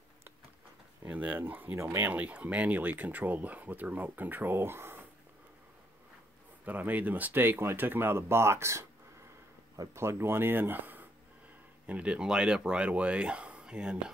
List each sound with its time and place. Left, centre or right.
1.0 s speech: centre
6.6 s speech: right
9.9 s speech: right; by 14.1 s centre